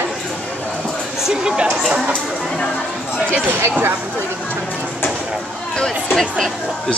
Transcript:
See me back. Tastes like egg drop until you get the chunky. Oh, it's spicy. Is